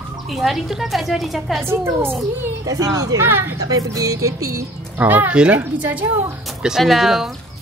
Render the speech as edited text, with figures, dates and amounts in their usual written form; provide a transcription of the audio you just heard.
Eh, hari tu kan Kak Zuhadi cakap tu. Situ, sini. Kat sini je. Tak payah pergi KT. Ah, okey lah. Pergi jauh-jauh. Kat sini je lah.